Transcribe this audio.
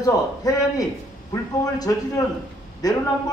태연히 불법을 저지르는 내로남불.